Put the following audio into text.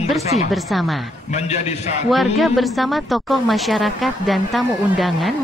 Bersih bersama. Warga bersama tokoh masyarakat dan tamu undangan.